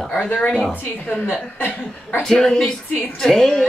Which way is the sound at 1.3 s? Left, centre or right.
Left.